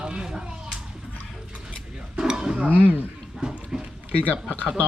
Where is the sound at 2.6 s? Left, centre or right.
Right.